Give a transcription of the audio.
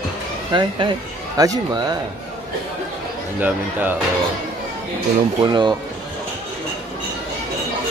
Hi, hi. Hajima. Ang daming tao. Punong-puno.